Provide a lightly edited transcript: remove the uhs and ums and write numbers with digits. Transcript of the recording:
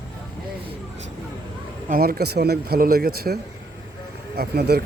আমার কাছে অনেক ভালো লেগেছে। আপনাদের।